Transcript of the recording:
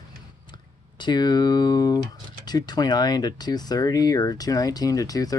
229 to 230 or 219 to 230.